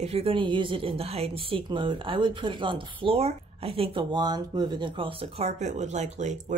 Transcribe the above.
If you're going to use it in the hide and seek mode, I would put it on the floor. I think the wand moving across the carpet would likely wear